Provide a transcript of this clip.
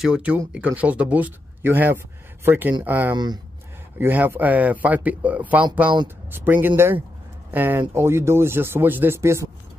CO2, it controls the boost. You have freaking you have a 5 pound spring in there, and all you do is just switch this piece.